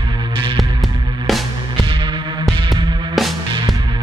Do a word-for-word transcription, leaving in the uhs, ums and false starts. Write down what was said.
(no speech)